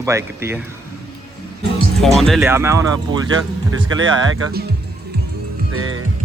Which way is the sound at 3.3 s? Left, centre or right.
Right.